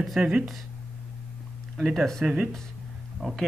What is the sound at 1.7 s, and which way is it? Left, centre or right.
Speech, centre.